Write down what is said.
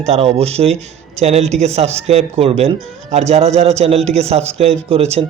তারা অবশ্যই চ্যানেলটিকে সাবস্ক্রাইব করবেন। আর যারা যারা চ্যানেলটিকে সাবস্ক্রাইব করেছেন।